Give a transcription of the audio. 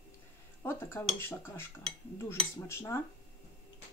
От така вийшла кашка. Дуже смачна.